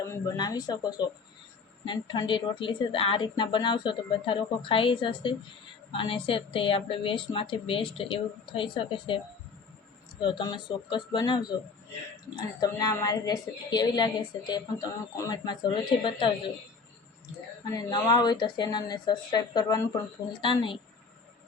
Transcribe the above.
તમે બનાવી શકો છો. અને ઠંડી રોટલી છે તો આ રીતના બનાવશો તો બધા લોકો ખાઈ જશે અને છે તે આપણે વેસ્ટમાંથી બેસ્ટ એવું થઈ શકે છે. તો તમે ચોક્કસ બનાવજો અને તમને આ મારી રેસીપી કેવી લાગે છે તે પણ તમે કોમેન્ટમાં જરૂરથી બતાવજો. અને નવા હોય તો ચેનલને સબસ્ક્રાઈબ કરવાનું પણ ભૂલતા નહીં.